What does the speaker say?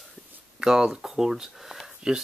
Got all the cords. Just